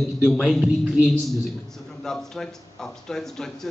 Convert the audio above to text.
Your mind recreates music. So from the abstract structure.